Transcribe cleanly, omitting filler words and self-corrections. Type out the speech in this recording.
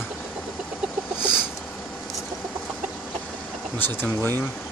כמו שאתם רואים.